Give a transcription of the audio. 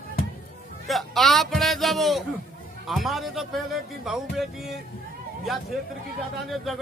कि आपने जब हमारे तो पहले की बहू बेटी या क्षेत्र की ज्यादा ने।